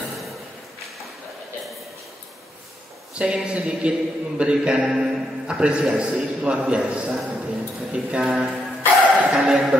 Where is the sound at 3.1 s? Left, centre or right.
Centre.